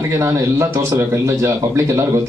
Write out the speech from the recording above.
ನನಗೆ ನಾನು ಎಲ್ಲ ತೋರಿಸಬೇಕು, ಎಲ್ಲ ಪಬ್ಲಿಕ್ ಎಲ್ಲರಿಗೂ.